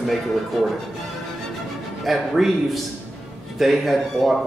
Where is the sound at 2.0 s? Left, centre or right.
Centre.